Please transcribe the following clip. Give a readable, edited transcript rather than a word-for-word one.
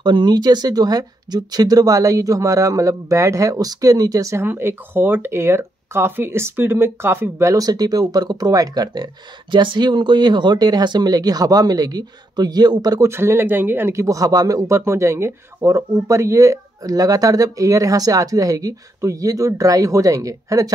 और नीचे से जो है जो छिद्र वाला ये जो हमारा मतलब बेड है उसके नीचे से हम एक हॉट एयर काफ़ी स्पीड में काफ़ी वेलोसिटी पे ऊपर को प्रोवाइड करते हैं। जैसे ही उनको ये हॉट एयर यहाँ से मिलेगी, हवा मिलेगी, तो ये ऊपर को उछलने लग जाएंगे, यानी कि वो हवा में ऊपर पहुंच जाएंगे। और ऊपर ये लगातार जब एयर यहाँ से आती रहेगी तो ये जो ड्राई हो जाएंगे, है ना।